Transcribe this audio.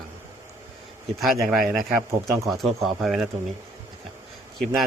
ผิดพลาดอย่างไรนะครับ ผมต้องขอโทษขออภัยไว้ณตรงนี้นะครับ คลิปหน้า